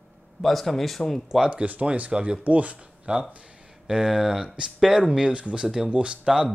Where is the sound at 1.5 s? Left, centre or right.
Right.